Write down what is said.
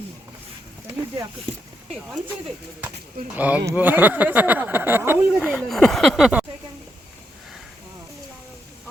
అబ్బా. మామూలుగా చేయలేదు.